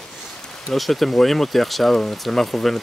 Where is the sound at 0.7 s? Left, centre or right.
Centre.